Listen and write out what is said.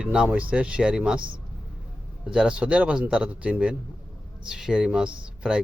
নাম হয়েছে শিয়ারি মাছ। যারা সৌদি আরব আছেন তারা তো চিনবেন, শিয়ারি মাছ ফ্রাই।